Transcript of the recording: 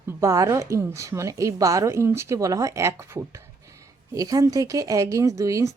12 inch, মানে এই 12 ইঞ্চকে বলা হয় 1 ফুট। এখান থেকে 1 ইঞ্চ, 2 ইঞ্চ,